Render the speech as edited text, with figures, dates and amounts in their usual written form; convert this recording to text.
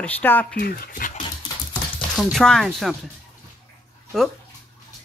Stop you from trying something. Oop.